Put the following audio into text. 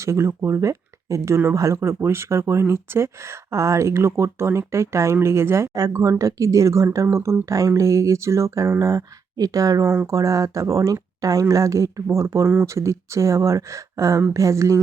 সেগুলো করবে, এর জন্য ভালো করে পরিষ্কার করে নিচ্ছে। আর এগুলো করতে অনেকটাই টাইম লেগে যায়, 1 ঘন্টা কি 1.5 ঘন্টার মতন টাইম লেগে গেছিলো, কেননা এটা রং করা তারপর অনেক টাইম লাগে, একটু পর পর মুছে দিচ্ছে, আবার ভ্যাসলিন।